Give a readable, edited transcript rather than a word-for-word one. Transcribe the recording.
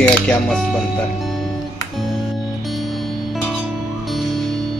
क्या मस्त बनता है।